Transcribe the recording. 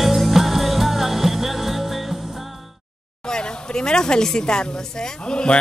Bueno, primero felicitarlos, ¿eh?